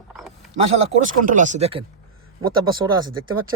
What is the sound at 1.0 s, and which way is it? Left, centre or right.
Speech, right.